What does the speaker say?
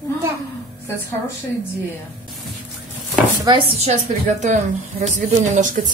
Да. Кстати, хорошая идея. Давай сейчас приготовим, разведу немножко.